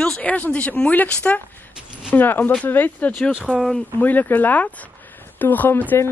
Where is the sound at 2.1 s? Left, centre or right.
Left.